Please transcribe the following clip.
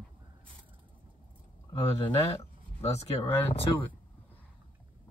Other than that, let's get right into it.